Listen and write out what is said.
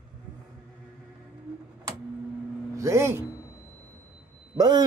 See? Boom.